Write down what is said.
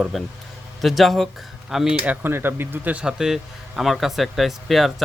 করবেন। তো যা হোক, আমি এখন এটা বিদ্যুতের সাথে আমার কাছে একটা স্পেয়ার।